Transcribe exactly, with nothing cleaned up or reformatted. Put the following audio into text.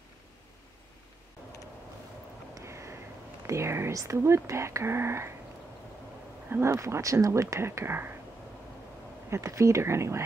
There's the woodpecker. I love watching the woodpecker. At the feeder anyway.